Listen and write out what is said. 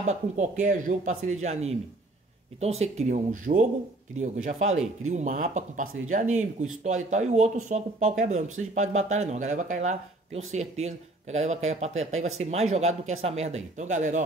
Com qualquer jogo parceria de anime. Então você cria um jogo, cria, eu já falei, cria um mapa com parceria de anime, com história e tal, e o outro só com o pau quebrando. Não precisa de par de batalha não. A galera vai cair lá, tenho certeza que a galera vai cair pra tretar e vai ser mais jogado do que essa merda aí. Então, galera, ó.